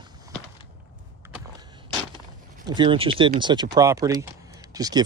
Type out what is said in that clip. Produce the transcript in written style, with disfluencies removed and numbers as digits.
If you're interested in such a property, just give